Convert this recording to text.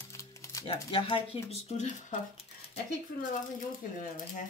Jeg har ikke helt besluttet mig. Jeg kan ikke finde ud af, hvilken julekalender jeg vil have.